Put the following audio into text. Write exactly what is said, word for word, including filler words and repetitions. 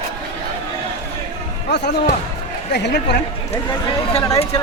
Helmet পরেন। এই ছেলেটা, এই ছেলে।